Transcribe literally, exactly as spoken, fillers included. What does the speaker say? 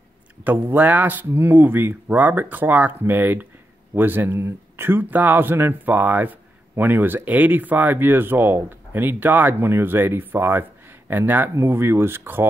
The last movie Robert Clark made was in two thousand five when he was eighty-five years old, and he died when he was eighty-five, and that movie was called